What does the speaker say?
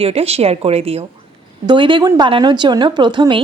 ভিডিওটা শেয়ার করে দিও। দই বেগুন বানানোর জন্য প্রথমেই